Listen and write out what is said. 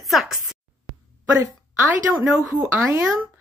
Sucks. But if I don't know who I am,